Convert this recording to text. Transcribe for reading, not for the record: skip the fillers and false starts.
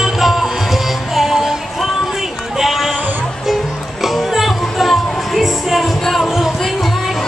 Coming down. He said about living like.